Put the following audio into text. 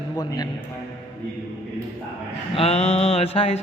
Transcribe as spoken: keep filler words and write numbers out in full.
บนกัน รีวิวเป็นรูปสระว่ายน้ำ เออ ใช่